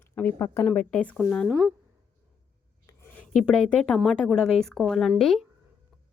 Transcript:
అవి పక్కన పెట్టేసుకున్నాను. ఇప్పుడైతే టమాటా కూడా వేసుకోవాలండి.